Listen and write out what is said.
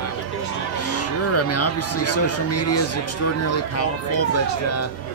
Sure. I mean, obviously, social media is extraordinarily powerful, but